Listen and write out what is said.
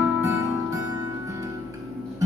(no speech)